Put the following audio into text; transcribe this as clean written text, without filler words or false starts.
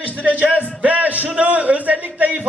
Geliştireceğiz ve şunu özellikle ifade